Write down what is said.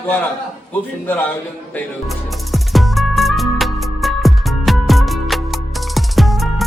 દ્વારા ખૂબ સુંદર આયોજન થઈ રહ્યું છે.